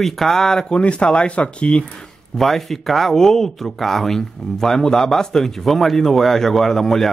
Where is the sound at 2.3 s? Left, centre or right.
Centre.